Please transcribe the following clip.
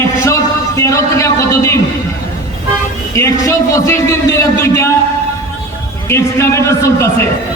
113 থেকে কতদিন? 125 দিন ধরে দুইটা এক্সকাভেটর চলতেছে।